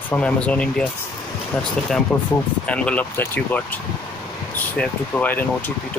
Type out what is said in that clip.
From Amazon India. That's the tamperproof envelope that you got. So you have to provide an OTP to